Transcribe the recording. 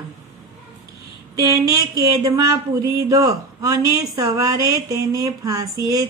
તેને કેદમાં પૂરી દો અને સવારે તેને ફાંસીએ.